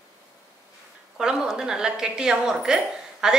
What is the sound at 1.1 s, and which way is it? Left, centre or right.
A woman's voice, centre.